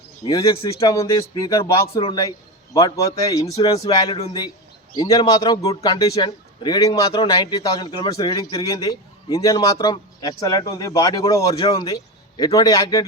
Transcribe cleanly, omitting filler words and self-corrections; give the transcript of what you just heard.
Music system ఉంది, speaker బాక్సులు ఉన్నాయి. బట్ పోతే ఇన్సూరెన్స్ వ్యాలిడ్ ఉంది. ఇంజన్ మాత్రం good condition. Reading మాత్రం 90,000 కిలోమీటర్స్ రీడింగ్ తిరిగింది. ఇంజన్ మాత్రం ఎక్సలెంట్ ఉంది. బాడీ కూడా ఒరిజినల్ ఉంది. ఎటువంటి యాక్సిడెంట్.